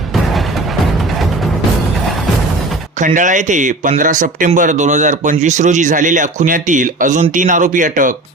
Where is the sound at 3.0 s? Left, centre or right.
Right.